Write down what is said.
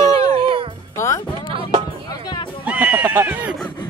Huh?